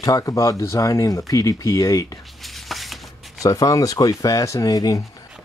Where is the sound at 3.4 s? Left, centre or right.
Left.